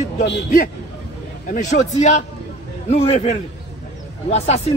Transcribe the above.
Dòmi byen. Enben jodi a, nou revele. Yo asasinen.